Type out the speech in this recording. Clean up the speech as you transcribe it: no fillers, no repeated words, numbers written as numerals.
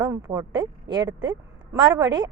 போட்டு எடுத்து மறுபடி.